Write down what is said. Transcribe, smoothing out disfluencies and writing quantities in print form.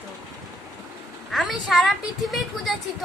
আমি সারা পৃথিবী খুঁজেছি।